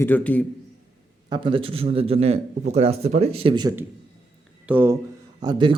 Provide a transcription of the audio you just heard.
ভিডিওটি আপনাদের ছোটো সময়দের জন্য উপকারে আসতে পারে সে বিষয়টি। তো আর দেরি।